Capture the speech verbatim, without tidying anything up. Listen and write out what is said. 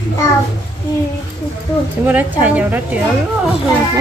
Chúng ta đã chạy vào đó triệu.